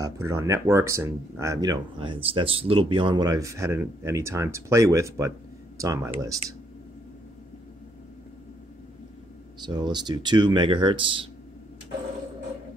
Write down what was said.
Put it on networks, and you know, that's a little beyond what I've had any time to play with, but it's on my list. So let's do 2 megahertz.